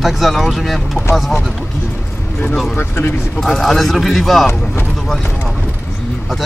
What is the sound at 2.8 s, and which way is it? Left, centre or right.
Speech, left.